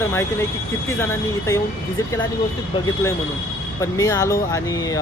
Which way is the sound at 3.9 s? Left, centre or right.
Centre.